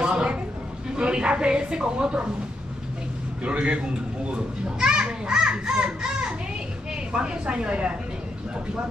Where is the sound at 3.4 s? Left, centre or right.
Right.